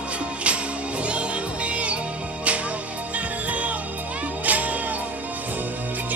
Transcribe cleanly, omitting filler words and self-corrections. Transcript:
You and me, not alone.